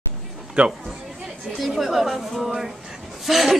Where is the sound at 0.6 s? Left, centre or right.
Right.